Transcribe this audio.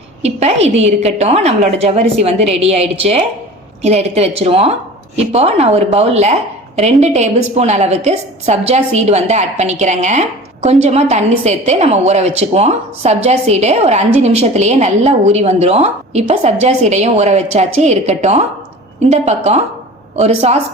இப்போ இது இருக்கட்டும். நம்மளோட ஜவ்வரிசி வந்து ரெடி ஆயிடுச்சு. இதை எடுத்து வச்சிருவோம். இப்போ நான் ஒரு பவுலில் 2 டேபிள் ஸ்பூன் அளவுக்கு சப்ஜா சீடு வந்து ஆட் பண்ணிக்கிறேங்க. கொஞ்சமாக தண்ணி சேர்த்து நம்ம ஊற வச்சுக்குவோம். சப்ஜா சீடு ஒரு 5 நிமிஷத்துலேயே நல்லா ஊறி வந்துடும். இப்போ சப்ஜா சீடையும் ஊற வச்சாச்சு, இருக்கட்டும். இந்த பக்கம் ஒரு சாஸ்